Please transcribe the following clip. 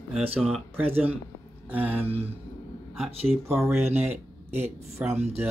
So at present, I'm actually powering it from